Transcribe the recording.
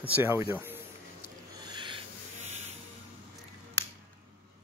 Let's see how we do.